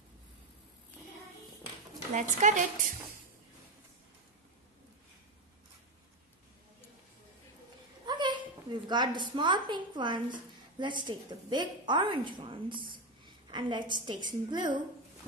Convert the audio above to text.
Let's cut it. Okay, we've got the small pink ones. Let's take the big orange ones and let's take some glue.